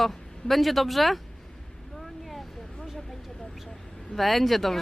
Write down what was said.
Będzie dobrze? No nie wiem, może będzie dobrze. Będzie dobrze.